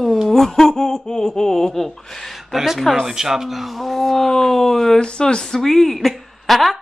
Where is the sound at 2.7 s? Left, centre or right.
Centre.